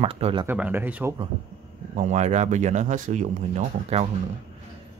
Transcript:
Mặt rồi là các bạn đã thấy sốt rồi. Còn ngoài ra bây giờ nó hết sử dụng thì nó còn cao hơn nữa.